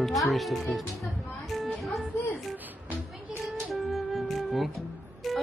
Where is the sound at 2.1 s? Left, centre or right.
Left.